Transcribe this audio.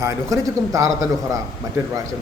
നുഖ്രിജുക്കും താറത്തൻ ഉഖ്റ, മറ്റൊരു പ്രാവശ്യം.